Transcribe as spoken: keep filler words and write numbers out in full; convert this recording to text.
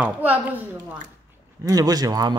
我也不喜欢。你也不喜欢吗？